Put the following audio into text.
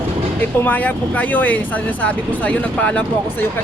Eh pumayag po kayo eh. Sabi ko sa iyo, nagpaalam po ako sa iyo.